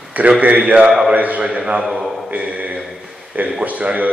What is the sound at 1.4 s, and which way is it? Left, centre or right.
Speech, right.